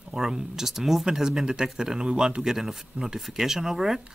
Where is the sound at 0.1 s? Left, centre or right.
Centre.